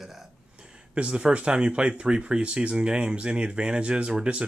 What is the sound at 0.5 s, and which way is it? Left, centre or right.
Speech, centre.